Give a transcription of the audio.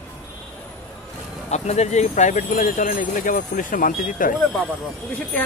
আপনাদের যে প্রাইভেটগুলো যে চলেন, এগুলো কি আবার পুলিশে মানতে দিতে হয়? ওরে বাবার বাবা, পুলিশের।